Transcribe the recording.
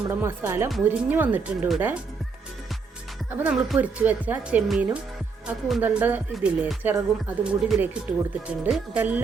നമ്മുടെ മസാല മുരിഞ്ഞു വന്നിട്ടുണ്ട് ഇവിടെ. അപ്പോൾ നമ്മൾ പൊരിച്ച് വെച്ച ചെമ്മീനും ആ കൂന്തലിന്റെ ഇതില്ലേ ചിറകും അതും കൂടി ഇതിലേക്ക് ഇട്ട് കൊടുത്തിട്ടുണ്ട്. ഇതെല്ലാം.